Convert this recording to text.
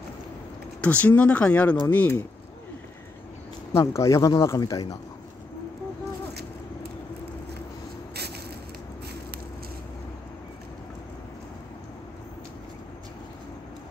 都心の中にあるのに、なんか山の中みたいな。